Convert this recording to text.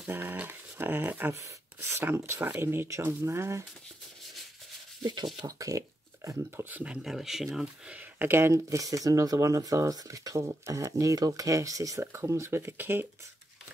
There, I've stamped that image on there. Little pocket and put some embellishing on. Again, this is another one of those little needle cases that comes with the kit.